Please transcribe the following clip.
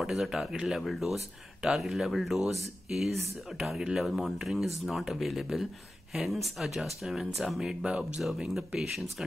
What is a target level dose? Target level dose is target level monitoring is not available. Hence, adjustments are made by observing the patient's